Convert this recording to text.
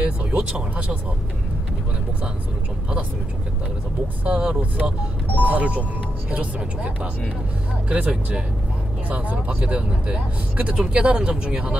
요청을 하셔서 이번에 목사 안수를 좀 받았으면 좋겠다. 그래서 목사로서 봉사를 좀 해줬으면 좋겠다. 그래서 이제 목사 안수를 받게 되었는데 그때 좀 깨달은 점 중에 하나.